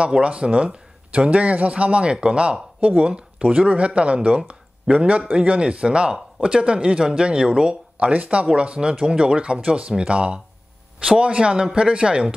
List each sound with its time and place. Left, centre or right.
0.0 s speech: right